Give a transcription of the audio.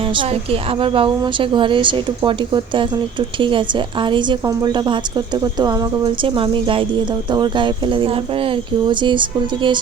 আসবে। আর কি আবার বাবু মশাই ঘরে এসে একটু পটি করতে এখন একটু ঠিক আছে। আর এই যে কম্বলটা ভাঁজ করতে করতে ও আমাকে বলছে মামি গায়ে দিয়ে দাও, তো ওর গায়ে ফেলে দিলাম। তারপরে আর কি ও যে স্কুল থেকে এসে।